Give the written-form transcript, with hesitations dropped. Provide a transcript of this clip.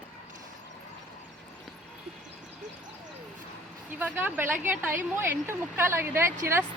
ಇವಾಗ ಬೆಳಗ್ಗೆ ಟೈಮು 8:45 ಆಗಿದೆ. ಚಿರಸ್.